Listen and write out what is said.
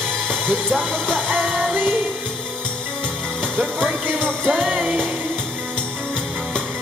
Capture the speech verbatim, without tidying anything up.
The dark of the alley, the breaking of day.